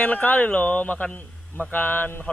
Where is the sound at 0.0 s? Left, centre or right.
Left.